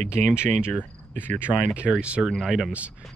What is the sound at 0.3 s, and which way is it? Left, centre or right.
Speech, centre.